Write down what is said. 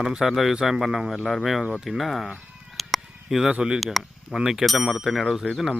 மரம் சார்ந்த விவசாயம் பண்ணவங்க எல்லாருமே வந்து பார்த்திங்கன்னா இதுதான் சொல்லியிருக்காங்க. மண்ணுக்கேற்ற மரத்தை நடவு செய்து நம்ம.